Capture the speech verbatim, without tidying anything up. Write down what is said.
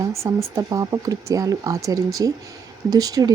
సమస్త పాపకృత్యాలు ఆచరించి దుష్టుడి.